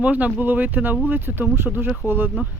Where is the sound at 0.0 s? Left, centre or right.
Centre.